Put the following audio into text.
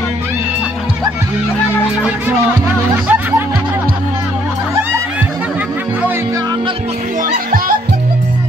Uy, kaangal pagkuha kita.